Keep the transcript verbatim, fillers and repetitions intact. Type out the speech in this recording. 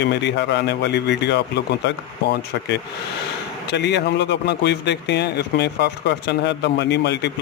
मेरी हर आने वाली वीडियो आप लोगों तक पहुंच सके। चलिए हम लोग अपना क्विज़ देखते हैं। इसमें फर्स्ट क्वेश्चन है, the money multiply.